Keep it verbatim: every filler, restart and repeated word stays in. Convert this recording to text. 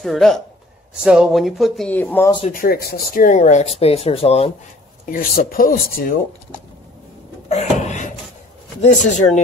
Screwed up. So when you put the Mazdatrix steering rack spacers on, you're supposed to, this is your new